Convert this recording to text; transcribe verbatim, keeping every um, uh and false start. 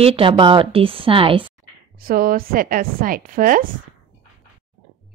About this size. So set aside first.